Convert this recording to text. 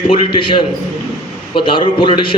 Police station व Dharur police station.